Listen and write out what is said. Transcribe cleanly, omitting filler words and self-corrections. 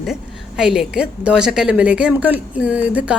അതിലേക്ക് ദോശക്കല്ലുമ്മലേക്ക് നമുക്ക് ഇത്.